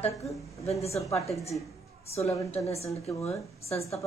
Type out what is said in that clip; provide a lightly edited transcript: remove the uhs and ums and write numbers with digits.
बिंदेश्वर पाठक जी सुलभ इंटरनेशनल के वो हैं संस्थापक।